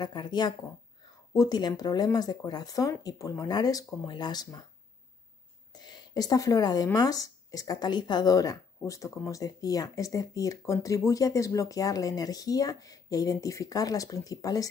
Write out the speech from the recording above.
Cardíaco, útil en problemas de corazón y pulmonares como el asma. Esta flor además es catalizadora, justo como os decía, es decir, contribuye a desbloquear la energía y a identificar las principales